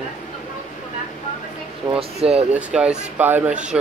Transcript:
So we'll sit. This guy's Spider-Man shirt.